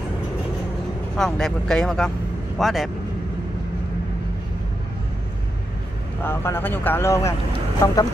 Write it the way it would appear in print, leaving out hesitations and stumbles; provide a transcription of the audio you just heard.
Không, đẹp cực kỳ mà con, quá đẹp. Con nào có nhu cầu luôn nha. 0.